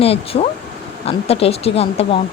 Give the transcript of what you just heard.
తినేయచ్చు, అంత టేస్టీగా అంత బాగుంటుంది.